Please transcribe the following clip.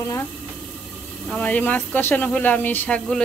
না। আমার এই মাছ কষানো হলো, আমি শাকগুলো।